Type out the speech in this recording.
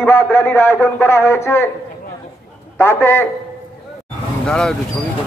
প্রতিবাদ র্যালির আয়োজন করা হয়েছে, তাতে দাঁড়াও একটু ছবি।